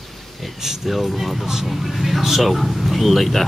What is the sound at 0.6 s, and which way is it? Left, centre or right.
Speech, centre.